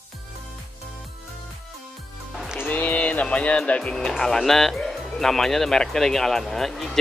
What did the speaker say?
Ini namanya daging Alana, namanya mereknya daging Alana.